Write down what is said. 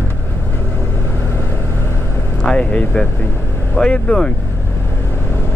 I hate that thing. What are you doing?